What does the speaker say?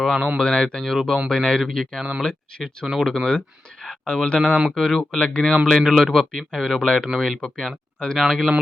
ആണ്. 9,500 രൂപ, 9,000 രൂപയ്ക്കൊക്കെയാണ് നമ്മൾ ഷിറ്റ്സുവിന് കൊടുക്കുന്നത്. അതുപോലെ തന്നെ നമുക്കൊരു ലെഗിന് കംപ്ലൈന്റ് ഉള്ള ഒരു പപ്പിയും അവൈലബിൾ ആയിട്ടുണ്ട്, മെയിൽ പപ്പിയാണ്. അതിനാണെങ്കിൽ നമ്മൾ